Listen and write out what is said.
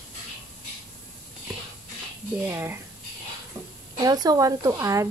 There. I also want to add